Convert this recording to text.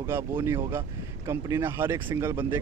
होगा वो नहीं होगा। कंपनी ने हर एक सिंगल बंदे।